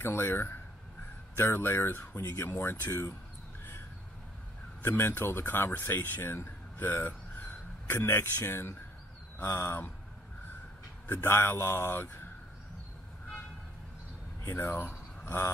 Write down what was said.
Layer. Third layer is when you get more into the mental, the conversation, the connection, the dialogue, you know.